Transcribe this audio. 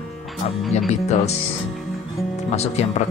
Albumnya Beatles, termasuk yang